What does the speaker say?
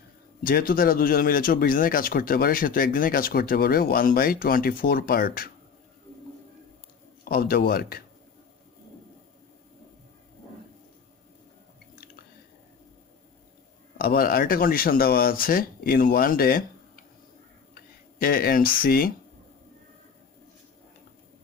যেহেতু তারা দুজন মিলে 24 দিনে কাজ করতে পারে, সেহেতু একদিনে কাজ করতে পারবে 1/24 part of the work. আবার আরেকটা কন্ডিশন দেওয়া আছে, in one day A and C.